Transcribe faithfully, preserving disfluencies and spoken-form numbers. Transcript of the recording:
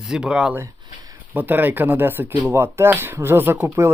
Зібрали. Батарейка на десять кіловат теж вже закупили.